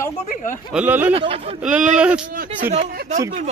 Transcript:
Ala, ala, ala. Ala, ala, ala. Sud, sud.